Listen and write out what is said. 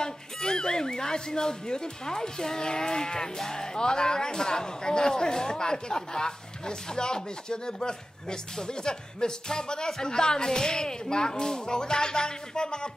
International Beauty Pageant. Ayan. Maraming international beauty pageant, di ba? Miss Love, Miss Universe, Miss Tourism, Miss Chabanes. Ang dami. Di ba? So, hulaan niyo po mga